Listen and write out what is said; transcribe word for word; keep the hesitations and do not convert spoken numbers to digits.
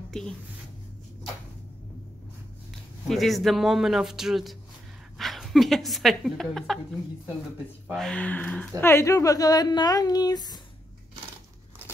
This is the moment of truth. Biasanya Look how he's putting himself the pacifier, Mister Hydro bakalan nangis.